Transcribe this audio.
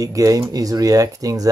Game is reacting.